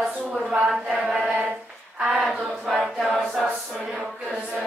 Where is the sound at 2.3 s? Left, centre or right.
Centre.